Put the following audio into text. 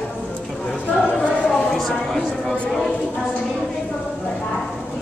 You'd be surprised at how powerful.